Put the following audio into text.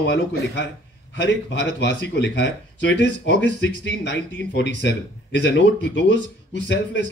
वालों को लिखा है, हर एक भारतवासी को लिखा है। So it is August 16, 1947 is an ode to those who selflessly.